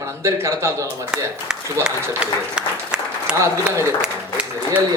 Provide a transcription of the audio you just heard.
మనందరి కరతాళ మధ్య శుభాకాంక్షలు తెలియజేస్తున్నాను. చాలా అద్భుతంగా చెప్పారు. రియల్లీ.